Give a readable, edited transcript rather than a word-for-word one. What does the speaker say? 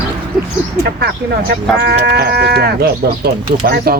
แคปภาพพี่น้องแคปภาพ ครับ ภาพไปเบื้องเด้อเบื้องต้นคือฝันตอง